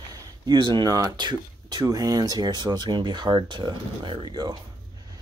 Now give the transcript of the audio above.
Using two hands here, so it's going to be hard to, there we go.